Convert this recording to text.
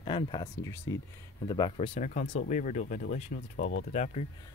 and passenger seat. At the back of our center console, we have our dual ventilation with a 12-volt adapter.